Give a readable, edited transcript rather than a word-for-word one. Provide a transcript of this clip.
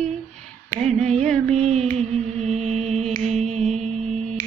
പ്രണയമേ.